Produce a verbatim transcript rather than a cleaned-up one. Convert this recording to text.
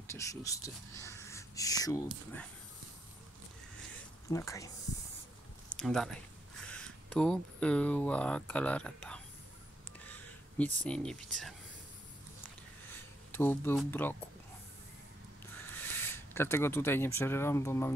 Szósty, siódmy. Okej. Dalej. Tu była kalarepa. Nic z niej nie widzę. Tu był brokuł. Dlatego tutaj nie przerywam, bo mam